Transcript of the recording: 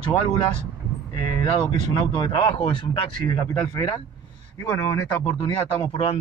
Válvulas, dado que es un auto de trabajo, es un taxi de Capital Federal. Y bueno, en esta oportunidad estamos probando.